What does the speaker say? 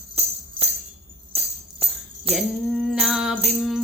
ಯನ್ನಾಭಿಂ.